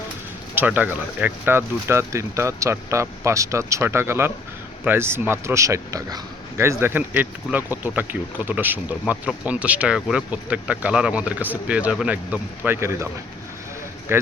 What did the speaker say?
ছয়টা কালার, একটা, দুটা, তিনটা, চারটা, পাঁচটা, ছয়টা কালার, প্রাইস মাত্র 60 টাকা। গাইজ দেখেন এটগুলা কতটা কিউট, কতটা সুন্দর, মাত্র 50 টাকা করে প্রত্যেকটা কালার আমাদের কাছে পেয়ে যাবেন একদম পাইকারি দামে। গাইজ।